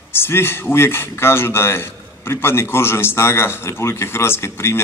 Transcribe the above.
Svi uvijek kažu da je pripadnik Oružanih snaga Republike Hrvatske primjer.